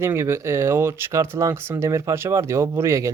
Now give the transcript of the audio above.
Dediğim gibi o çıkartılan kısım demir parça vardı ya, o buraya gelecek.